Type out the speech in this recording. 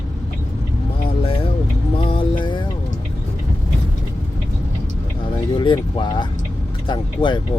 มาแล้วมาแล้ว อะไรอยู่เลนขวา ตั้งกล้วยโพ